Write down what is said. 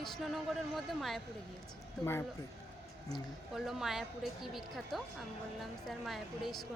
কৃষ্ণনগরের মধ্যে মায়াপুরে গিয়েছি। তো মায়াপুরে। বললো মায়াপুরে কি বিখ্যাত? আমি বললাম স্যার মায়াপুরে ইস্কন।